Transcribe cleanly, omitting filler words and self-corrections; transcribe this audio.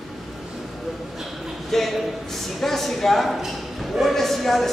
Και σιγά σιγά όλες οι άλλες